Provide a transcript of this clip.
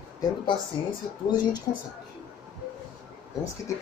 Tendo paciência, tudo a gente consegue. Temos que ter.